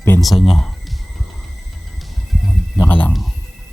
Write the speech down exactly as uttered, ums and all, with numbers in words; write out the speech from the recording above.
Depensa niya. Yan, diyan ka lang.